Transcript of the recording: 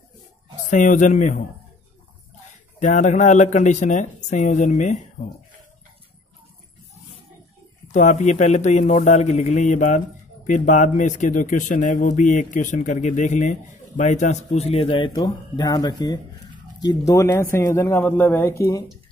संयोजन में हो। ध्यान रखना, अलग कंडीशन है, संयोजन में हो। तो आप ये पहले तो ये नोट डाल के लिख लें ये बात, फिर बाद में इसके जो क्वेश्चन है वो भी एक क्वेश्चन करके देख लें, बाई चांस पूछ लिया जाए तो ध्यान रखिए कि दो लेंस संयोजन का मतलब है कि।